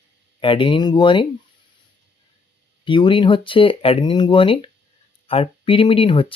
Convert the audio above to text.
Adenine guanine, purine হচ্ছে adenine guanine, আর pyrimidine হচ্ছে।